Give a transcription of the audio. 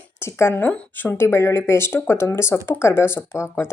Chicken, ಶುಂಠಿ ಬೆಳ್ಳುಳ್ಳಿ paste, ಕೊತ್ತಂಬರಿ ಸೊಪ್ಪು, ಕರಿಬೇವು ಸೊಪ್ಪು ಹಾಕ್ಕೊಳ್ತಾ.